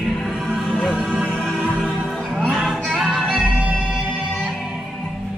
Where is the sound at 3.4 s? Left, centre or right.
Right.